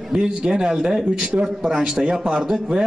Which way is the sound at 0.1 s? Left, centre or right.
Right.